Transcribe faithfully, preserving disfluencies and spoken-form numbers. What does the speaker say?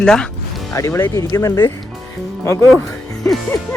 ഇല്ല, അടിപൊളിയായിട്ട് ഇരിക്കുന്നുണ്ട്. നോക്കൂ.